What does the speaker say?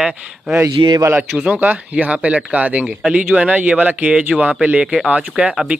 है ये वाला चूज़ों का यहाँ पे लटका देंगे। अली जो है ना ये वाला केज वहाँ पे लेके आ चुका है। अभी।